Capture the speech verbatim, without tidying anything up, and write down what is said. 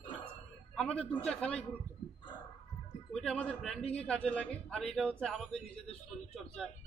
আমাদের দুটা খেলাই গুরুত্বপূর্ণ। ওইটা আমাদের ব্র্যান্ডিংয়ে কাজে লাগে, আর এটা হচ্ছে আমাদের নিজেদের শরীরচর্চা।